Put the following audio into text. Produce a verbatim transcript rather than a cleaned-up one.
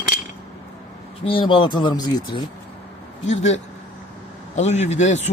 Şimdi yeni balatalarımızı getirelim. Bir de az önce vidaya su